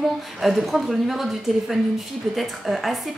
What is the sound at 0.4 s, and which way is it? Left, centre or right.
Speech, centre.